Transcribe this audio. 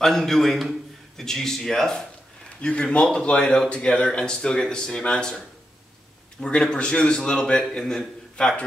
Undoing the GCF, you could multiply it out together and still get the same answer. We're going to pursue this a little bit in the factor.